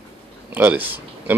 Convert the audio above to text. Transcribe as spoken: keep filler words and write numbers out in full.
What is?